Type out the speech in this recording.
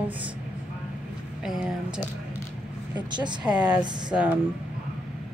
And it just has some